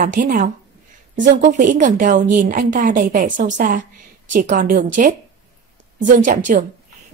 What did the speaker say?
Làm thế nào? Dương Quốc Vĩ ngẩng đầu nhìn anh ta đầy vẻ sâu xa. Chỉ còn đường chết. Dương trạm trưởng.